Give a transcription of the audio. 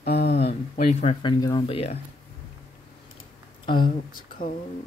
Waiting for my friend to get on, but yeah. What's it called?